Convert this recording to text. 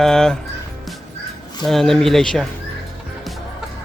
Namilay siya.